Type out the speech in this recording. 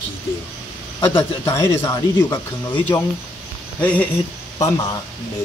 去著。啊，但彼个啥，你有共囥落彼种，彼斑马袂。